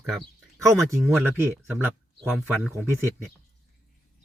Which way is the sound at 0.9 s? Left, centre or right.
Centre.